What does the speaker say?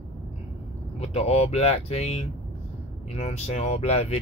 With the all black theme. You know what I'm saying? All black video.